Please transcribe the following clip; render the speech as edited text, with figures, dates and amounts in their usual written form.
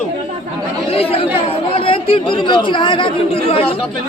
వాళ్ళు ఏం తింటురు, మంచిగా హాయిగా తింటురు వాళ్ళు.